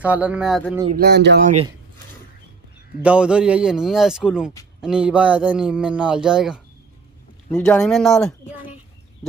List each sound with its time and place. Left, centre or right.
0.0 s speech: centre
0.9 s speech: right
3.0 s speech: centre